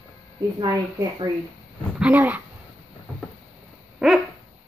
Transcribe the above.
He's 9, he can't read. I know that.